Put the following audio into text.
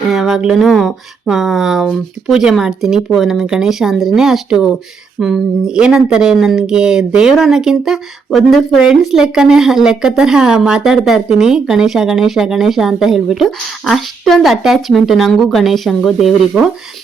ಯಾವಾಗ್ಲೂ ಪೂಜೆ ಮಾಡ್ತೀನಿ. ನಮಗೆ ಗಣೇಶ ಅಂದ್ರೇ ಅಷ್ಟು, ಏನಂತಾರೆ, ನನಗೆ ದೇವ್ರು ಅನ್ನೋಕ್ಕಿಂತ ಒಂದು ಫ್ರೆಂಡ್ಸ್ ಲೆಕ್ಕ ಥರ ಮಾತಾಡ್ತಾ ಇರ್ತೀನಿ, ಗಣೇಶ ಗಣೇಶ ಗಣೇಶ ಅಂತ ಹೇಳ್ಬಿಟ್ಟು. ಅಷ್ಟೊಂದು ಅಟ್ಯಾಚ್ಮೆಂಟು ನನಗೂ ಗಣೇಶಂಗೂ ದೇವರಿಗೂ.